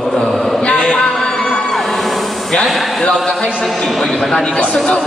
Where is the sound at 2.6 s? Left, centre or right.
Centre.